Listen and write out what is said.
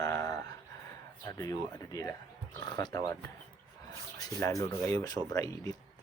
Ano yung ano nila, katawan. Kasi lalo na ngayon sobra init.